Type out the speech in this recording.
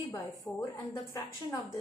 by 4 and the fraction of